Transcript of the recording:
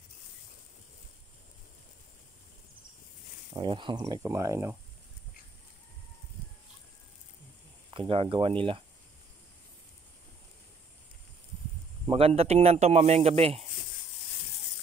Ayun, may kumain oh. Kagagawa nila. Maganda tingnan to mamayang gabi.